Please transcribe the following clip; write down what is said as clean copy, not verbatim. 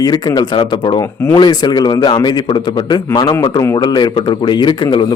இறுக்கங்கள் தளர்த்தப்படும். மூளை செல்கள் வந்து அமைதிப்படுத்தப்பட்டு மனம் மற்றும் உடலில் ஏற்பட்டிருக்கக்கூடிய இறுக்கங்கள் வந்து